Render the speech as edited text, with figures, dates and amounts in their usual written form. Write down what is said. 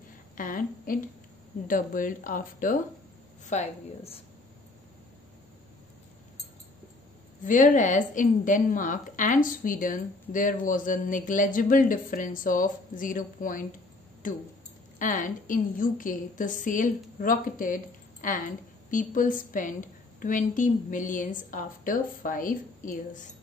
and it doubled after 5 years. Whereas in Denmark and Sweden, there was a negligible difference of 0.2, and in UK the sale rocketed and people spent 20 millions after 5 years.